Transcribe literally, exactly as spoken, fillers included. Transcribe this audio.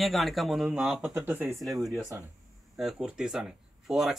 ഞാൻ കാണിക്കാൻ പോകുന്നത് നാൽപ്പത്തെട്ട് സൈസിലെ വീഡിയോസ് ആണ്, കുർത്തീസ് ആണ്. ഫോർ.